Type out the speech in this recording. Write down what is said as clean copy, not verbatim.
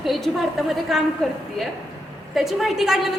जी भारतामध्ये काम करते, त्याची माहिती काढल्यानंतर.